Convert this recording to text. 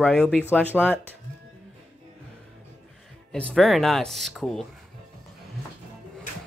Ryobi flashlight. It's very nice, cool.